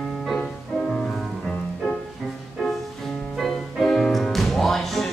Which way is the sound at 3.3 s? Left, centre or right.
Centre.